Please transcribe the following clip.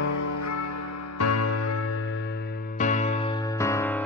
(no speech)